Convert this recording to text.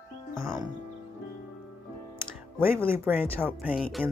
Waverly brand chalk paint in